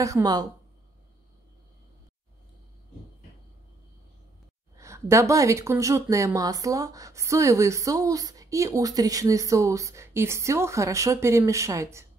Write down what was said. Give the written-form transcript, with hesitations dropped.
Крахмал. Добавить кунжутное масло, соевый соус и устричный соус и все хорошо перемешать.